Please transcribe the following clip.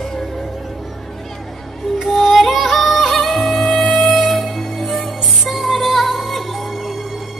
गा रहा है सारा।